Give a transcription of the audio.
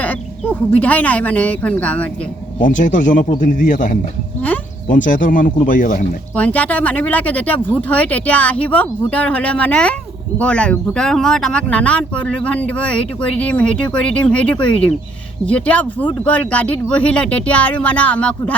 একো সুবিধাই নাই মানে এইখন গাঁৱত যে। পঞ্চায়তৰ জনপ্ৰতিনিধি ইয়াত আহে নাই? হে? পঞ্চায়তৰ মানুহ কোনোবা ইয়াত আহে নাই? পঞ্চায়তৰ মানুহবিলাকে যেতিয়া ভোট হয় তেতিয়া আহিব, ভোটৰ হ'লে মানে গ'ল আৰু। ভোটৰ সময়ত আমাক নানান প্ৰলোভন দিব, এইটো কৰি দিম, সেইটো কৰি দিম, সেইটো কৰি দিম। যেতিয়া ভোট গ'ল, গাদীত বহিলে, তেতিয়া আৰু মানে আমাক সোধা।